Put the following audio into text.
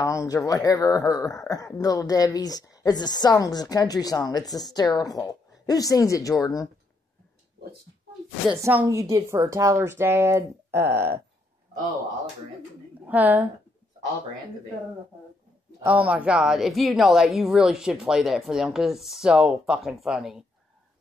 Songs or whatever, or Little Debbie's. It's a song, it's a country song. It's hysterical. Who sings it, Jordan? That song you did for Tyler's dad. Oh, Oliver Anthony. Huh? Oliver Anthony. Oh my God. If you know that, you really should play that for them because it's so fucking funny.